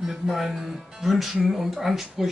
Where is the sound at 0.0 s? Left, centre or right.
Centre.